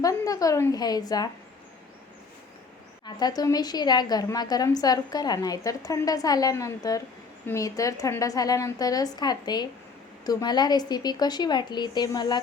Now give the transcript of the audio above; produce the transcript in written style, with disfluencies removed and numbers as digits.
बंद करून घ्यायचा. आता तुम्ही शिरा गरमागरम सर्व करा, नाहीतर थंड झाल्यानंतर. मी तर थंड झाल्यानंतरच खाते. तुम्हाला रेसिपी कशी वाटली ते मला.